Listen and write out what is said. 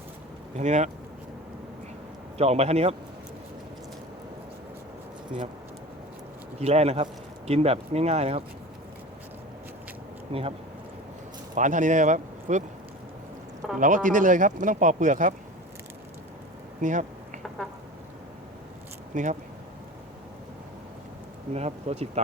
ท่านี้นะ เจาะออกมาท่านี้ครับ นี่ครับ วิธีแรกนะครับ กินแบบง่ายๆนะครับ นี่ครับ ฝานท่านี้นะครับปึ๊บ เราก็กินได้เลยครับไม่ต้องปอกเปลือกครับ นี่ครับ นี่ครับ นะครับตัวฉีกตา